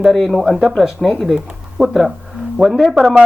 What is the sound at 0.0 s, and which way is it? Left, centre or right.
Speech, centre.